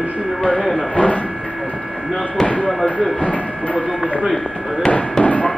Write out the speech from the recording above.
You're shooting your right hand now. You're not supposed to go out like this. You're supposed to open straight, right here.